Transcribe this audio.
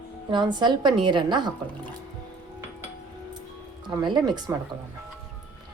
ಇನ್ನೊಂದು ಸ್ವಲ್ಪ ನೀರನ್ನು ಹಾಕ್ಕೊಳ್ಳೋಣ. ಆಮೇಲೆ ಮಿಕ್ಸ್ ಮಾಡ್ಕೊಳ್ಳೋಣ.